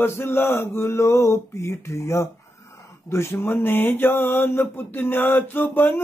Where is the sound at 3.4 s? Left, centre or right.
Left.